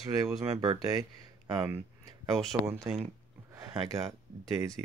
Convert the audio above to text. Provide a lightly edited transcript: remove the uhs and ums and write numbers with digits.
Yesterday was my birthday. I will show one thing. I got Dayzee